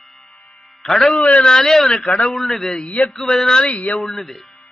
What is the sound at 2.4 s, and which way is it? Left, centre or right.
Speech, centre.